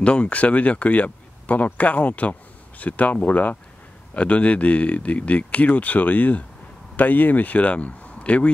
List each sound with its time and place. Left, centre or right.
0.0 s speech: left